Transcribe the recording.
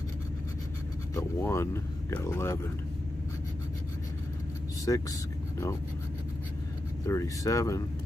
The 1 got 11. 6, nope. 37.